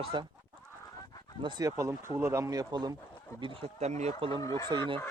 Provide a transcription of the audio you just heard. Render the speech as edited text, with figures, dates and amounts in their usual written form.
Nasıl yapalım? Tuğladan mı yapalım? Briketten mi yapalım? Yoksa yine